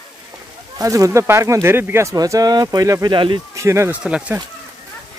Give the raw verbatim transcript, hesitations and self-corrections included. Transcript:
आजभोलि त पार्कमा धेरै विकास भएछ, पहिला पहिला अलि थिएन जस्तो लाग्छ।